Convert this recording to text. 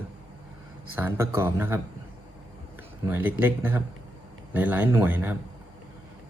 สารประกอบนะครับ หน่วยเล็กๆนะครับ หลายๆหน่วยนะครับ